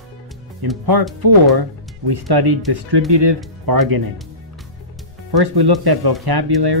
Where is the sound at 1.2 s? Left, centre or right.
Right.